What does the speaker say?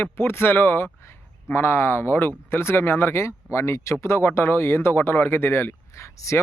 పూర్తి స్థాయిలో మన వాడు తెలుసుగా మీ అందరికీ, వాడిని చెప్పుతో కొట్టాలో ఏంతో కొట్టాలో వాడికే తెలియాలి. సేమ్.